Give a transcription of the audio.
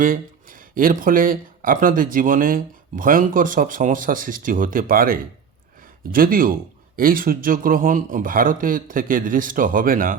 এর ফলে আপনাদের জীবনে ভয়ঙ্কর সব সমস্যা সৃষ্টি হতে পারে। যদিও এই সূর্যগ্রহণ ভারতে থেকে দৃষ্ট হবে না।